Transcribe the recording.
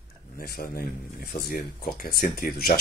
Nem fazia qualquer sentido. Já.